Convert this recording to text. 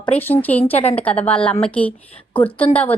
Operation చేయించాడంట కదా వాళ్ళ అమ్మకి, గుర్తుందా?